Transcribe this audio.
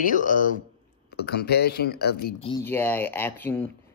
Video of a comparison of the DJI Action